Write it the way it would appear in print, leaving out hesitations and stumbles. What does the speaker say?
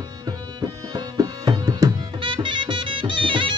(no speech)